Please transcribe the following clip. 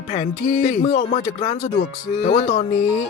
แผนที่ติดมือออกมาจากร้านสะดวกซื้อ แต่ว่าตอนนี้